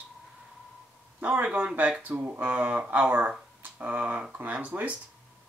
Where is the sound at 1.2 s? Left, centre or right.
Right.